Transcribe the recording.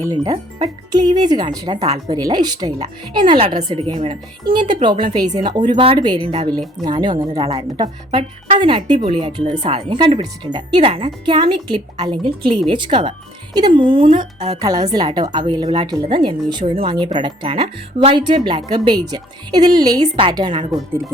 ഉണ്ട്, but cleavage കാണിച്ചിടാൻ താല്പര്യമില്ല, ഇഷ്ടമില്ല. എന്നാൽ ആ ഡ്രസ്സ് എടുക്കുകയും വേണം. ഇങ്ങനത്തെ പ്രോബ്ലം ഫേസ് ചെയ്യുന്ന ഒരുപാട് പേരുണ്ടാവില്ലേ? ഞാനും അങ്ങനെ ഒരാളായിരുന്നു കേട്ടോ. ബട്ട് അതിന് അടിപൊളിയായിട്ടുള്ളൊരു സാധനം ഞാൻ കണ്ടുപിടിച്ചിട്ടുണ്ട്. ഇതാണ് ക്യാമി ക്ലിപ്പ് അല്ലെങ്കിൽ ക്ലീവേജ് കവർ. ഇത് 3 കളേഴ്സിലാട്ടോ അവൈലബിൾ ആയിട്ടുള്ളത്. ഞാൻ മീഷോയിൽ നിന്ന് വാങ്ങിയ പ്രൊഡക്റ്റാണ്. White, black, beige. ഇതിൽ ലേസ് പാറ്റേൺ ആണ് കൊടുത്തിരിക്കുന്നത്.